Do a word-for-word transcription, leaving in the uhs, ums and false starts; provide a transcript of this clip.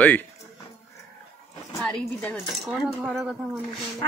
है। ମାରିକି ବିଦା କରିଦେ। କଣ ଘର କଥା ମନେ ପଡିଲା।